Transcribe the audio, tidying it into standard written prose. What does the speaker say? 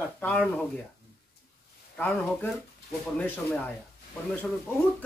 Turn हो गया। Turn होकर वो परमेश्वर में आया। परमेश्वर में बहुत।